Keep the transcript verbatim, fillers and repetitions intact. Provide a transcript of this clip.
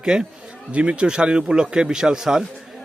Jimmy Choo শাড়ির উপলক্ষে বিশাল ছাড়।